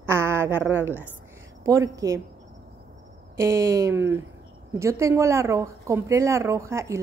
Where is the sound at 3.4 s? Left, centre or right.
Centre.